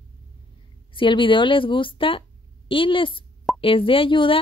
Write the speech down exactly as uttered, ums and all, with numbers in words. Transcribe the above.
Si el video les gusta y les es de ayuda,